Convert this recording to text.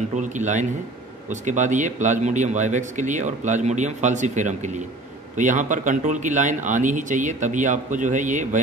Control की line है। उसके बाद ये प्लाज्मोडियम वाइवैक्स के लिए और प्लाज्मोडियम फाल्सीफेरम के लिए। तो यहाँ पर कंट्रोल की लाइन आनी ही चाहिए, तभी आपको जो है ये।